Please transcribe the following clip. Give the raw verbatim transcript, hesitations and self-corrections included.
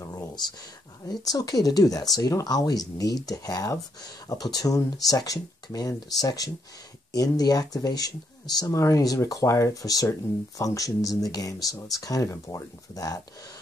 The rules. Uh, it's okay to do that, so you don't always need to have a platoon section, command section, in the activation. Some armies require it for certain functions in the game, so it's kind of important for that.